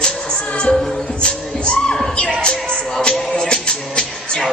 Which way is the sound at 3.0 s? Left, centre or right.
Left.